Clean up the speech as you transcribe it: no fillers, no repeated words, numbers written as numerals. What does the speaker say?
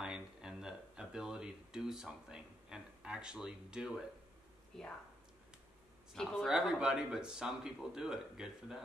And the ability to do something and actually do it. Yeah. It's not for everybody, but some people do it. Good for them.